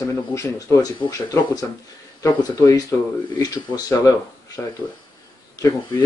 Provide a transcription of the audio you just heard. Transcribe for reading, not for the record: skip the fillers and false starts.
Jedno gušenje u stojci, pokušaj trokucam, trokuca to je isto, iščupo se, ali evo, šta je tu je. Čekamo.